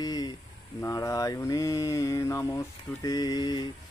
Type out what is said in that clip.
নারায়ণী নমস্তুতে।